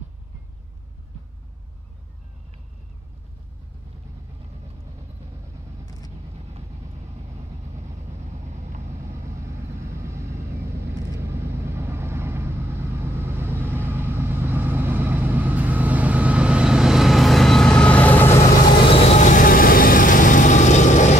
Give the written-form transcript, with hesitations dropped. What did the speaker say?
(no speech)